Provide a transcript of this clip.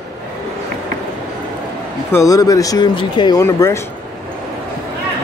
You put a little bit of Shoe MGK on the brush.